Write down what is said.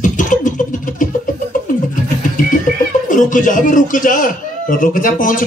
रुक जा भी, रुक जा। तो रुक जा, पहुंच।